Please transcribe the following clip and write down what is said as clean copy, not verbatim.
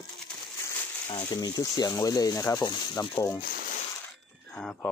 จะมีชุดเสียงไว้เลยนะครับผมลำโพง พอ